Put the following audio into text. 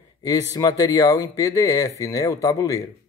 esse material em PDF, né, o tabuleiro.